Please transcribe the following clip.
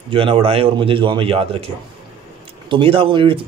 जो है ना उड़ाएँ और मुझे दुआ में याद रखें। तो उम्मीद है आपको मेरी।